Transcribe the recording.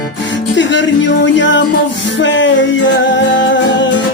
Ти гарнюня, мов фея.